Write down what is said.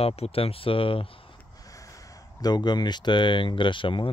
Putem să adăugăm niște îngrășământ.